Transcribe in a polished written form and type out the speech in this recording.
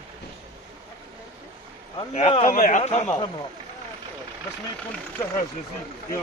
يعقمها يعقمها باش ما يكون حتى حاجة. زيد.